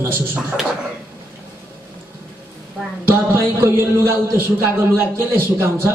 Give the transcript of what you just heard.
नसुकाउँछ। तपाईको यो लुगा उतो सुकाएको लुगा केले सुकाउँछ?